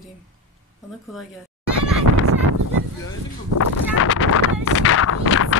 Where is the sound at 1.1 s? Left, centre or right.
Centre.